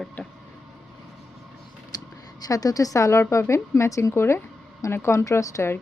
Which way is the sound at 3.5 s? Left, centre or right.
Left.